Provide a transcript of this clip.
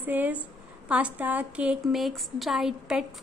Pasta, cake mix, dried pet.